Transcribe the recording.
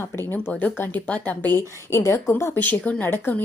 அப்படின்னும் போது கண்டிப்பா தம்பி இந்த கும்பாபிஷேகம் நடக்கணும்.